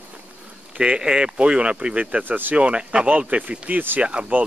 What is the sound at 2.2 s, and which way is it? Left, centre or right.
Speech, right.